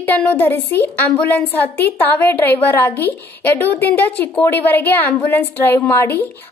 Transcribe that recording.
ಅನ್ನು ಧರಿಸಿ ಆಂಬ್ಯುಲೆನ್ಸ್ ಹತ್ತಿ ತಾವೇ ಡ್ರೈವರ್ ಆಗಿ ಯಡೂರದಿಂದ ಚಿಕ್ಕೋಡಿವರೆಗೆ ಆಂಬ್ಯುಲೆನ್ಸ್ ಡ್ರೈವ್ ಮಾಡಿ.